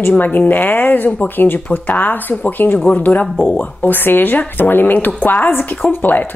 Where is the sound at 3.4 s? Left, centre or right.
Left.